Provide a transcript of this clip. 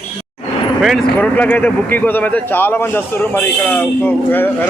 Friends, కోరుట్లకైతే booking కోసం అయితే చాలా మంది వస్తారు. మరి ఇక్కడ.